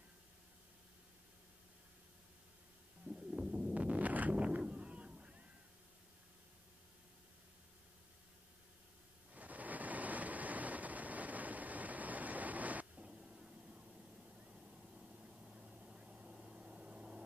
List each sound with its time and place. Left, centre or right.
3.1 s stomach rumble: centre
3.7 s a sound: right
9.3 s vehicle: right